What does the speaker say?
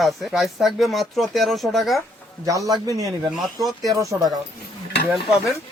আছে। প্রাইস থাকবে মাত্র 1300 টাকা। যার লাগবে নিয়ে নেবেন, মাত্র 1300 টাকা। বেল পাবেন।